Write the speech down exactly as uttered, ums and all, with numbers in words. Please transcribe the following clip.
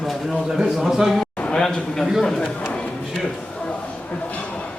Ayancıklı geldi. Bir şey yok.